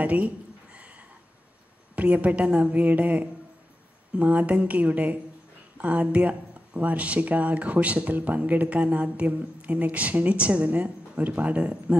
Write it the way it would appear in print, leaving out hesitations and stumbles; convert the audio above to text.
പ്രിയപ്പെട്ട നവ്യയുടെ മാതംഗിയുടെ ആദ്യ വാർഷിക ആഘോഷത്തിൽ പങ്കെടുക്കാൻ ആദ്യം എന്നെ ക്ഷണിച്ചതിന് ഒരുപാട്.